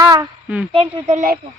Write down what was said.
Tent.